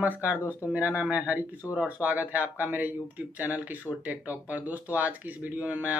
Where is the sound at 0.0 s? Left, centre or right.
Right.